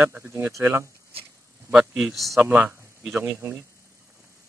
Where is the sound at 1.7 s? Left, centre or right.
Centre.